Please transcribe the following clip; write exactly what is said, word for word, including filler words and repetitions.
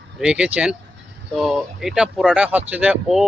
রেখেছেন। তো এটা পুরোটা হচ্ছে যে ও।